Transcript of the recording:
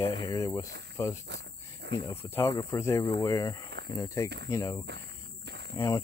Out here, there was, you know, photographers everywhere, you know, take, you know, amateur.